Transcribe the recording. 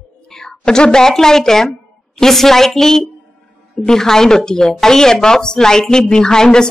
और जो बैकलाइट है ये स्लाइटली बिहाइंड होती है, eye above slightly behind the.